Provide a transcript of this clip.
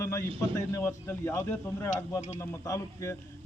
25ನೇ ವರ್ಷದಲ್ಲಿ ಯಾವುದೇ ತೊಂದರೆ ಆಗಬಾರ್ದು ನಮ್ಮ ತಾಲೂಕಿಗೆ.